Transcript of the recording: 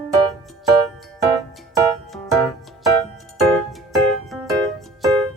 (no speech)